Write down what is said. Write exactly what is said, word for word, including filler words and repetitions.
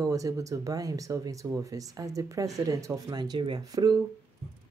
Was able to buy himself into office as the president of Nigeria through.